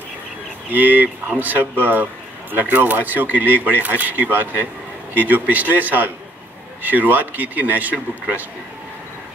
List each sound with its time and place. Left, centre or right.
0.7 s speech: right